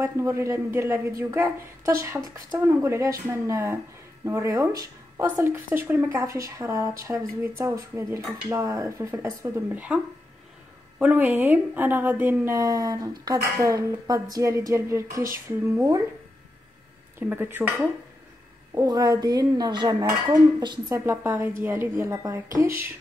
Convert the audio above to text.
بغيت نوري ندير la vidéo كاع حتى شحرت الكفتة وأنا نقول علاش ما نوريهمش. واصل الكفتة شكون اللي ما كيعرفش يشحرها، تشحرها بزويته وشوية ديال الفلفل الأسود والملحه. والمهم أنا غادي نقاد ال pâte ديالي ديال الكيش في ال moule كما كتشوفوا، وغادي نرجع معكم باش نصايب l'appareil ديالي ديال l'appareil quiche.